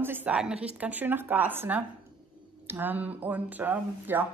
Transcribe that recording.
Muss ich sagen, riecht ganz schön nach Gas, ne? Ja.